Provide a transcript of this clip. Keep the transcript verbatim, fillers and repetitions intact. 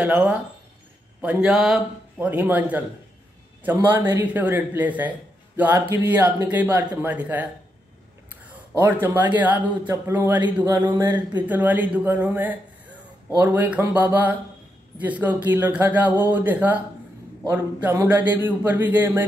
अलावा पंजाब और हिमाचल, चंबा मेरी फेवरेट प्लेस है, जो आपकी भी, आपने कई बार चंबा दिखाया। और चंबा के आप चप्पलों वाली दुकानों में, पीतल वाली दुकानों में, और वो एक हम बाबा जिसको कील रखा था वो देखा, और चामुंडा देवी ऊपर भी गए मैं।